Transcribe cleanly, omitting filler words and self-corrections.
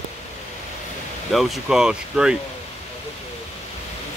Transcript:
That what you call straight.